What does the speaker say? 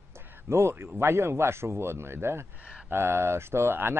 Ну, возьмем вашу вводную, да, что она.